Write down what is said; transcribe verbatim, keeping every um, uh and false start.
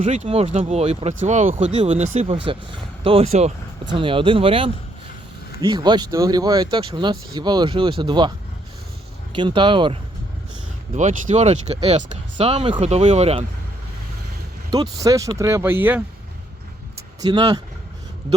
Жити можна було, і працював, і ходив, і не сипався. То ось, о, пацани, один варіант. Їх, бачите, вигрібають так, що в нас хіба лишилося два. Кентавр, два четверочка, S. Самий ходовий варіант. Тут все, що треба, є. Ціна.